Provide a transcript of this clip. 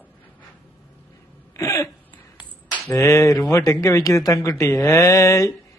டேய், ரிமோட் எங்க வைக்குது தங்குட்டி? ஏய்.